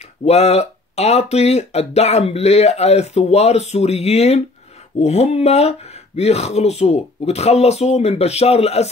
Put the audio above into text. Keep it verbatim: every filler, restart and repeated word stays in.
وأعطي الدعم للثوار السوريين، وهم بيخلصوا وبيتخلصوا من بشار الأسد.